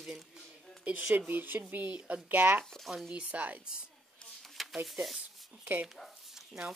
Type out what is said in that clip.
It should be. It should be a gap on these sides, like this. Okay. Now.